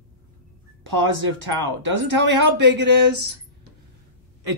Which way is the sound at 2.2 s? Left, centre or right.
Right.